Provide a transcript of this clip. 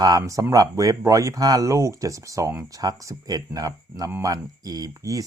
ถามสำหรับเวฟ125 ลูก 72 ชัก 11 นะครับ น้ำมัน E